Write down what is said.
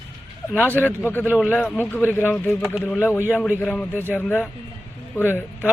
Nazareth பக்கத்தில் உள்ள மூக்குப்பரி கிராமத்துக்கு பக்கத்தில் உள்ள ஒய்யாங்குடி கிராமத்தை சேர்ந்த ஒரு